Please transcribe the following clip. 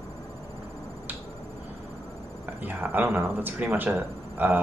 Yeah, I don't know. That's pretty much it.